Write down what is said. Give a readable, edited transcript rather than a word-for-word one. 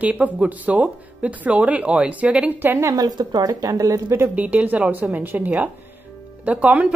Cape of Good Soap with floral oils. You are getting 10 ml of the product and a little bit of details are also mentioned here. The common